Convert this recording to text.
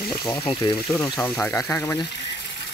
Có phong thủy một chút, hôm sau thả cá khác các bác nhé.